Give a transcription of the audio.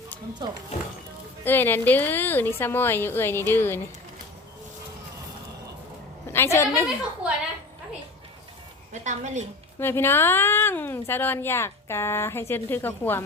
มันสด เอ้ยนั่นดื้อนี่สมอยอยู่เอ้ยนี่ดื้อนี่ มันไอเชิญนี่ ไม่เข้าครัวนะมาพี่ ไปตามแม่ลิง แม่พี่น้องสาวดอนอยากกะให้เชิญถือข้าวขวม